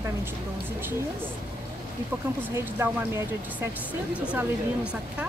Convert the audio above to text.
Aproximadamente 12 dias. O Hipocampus Rede dá uma média de 700 alevinos a cada